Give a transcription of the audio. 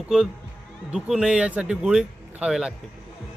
डोकं दुखू नये यासाठी गोळी खावे लागते.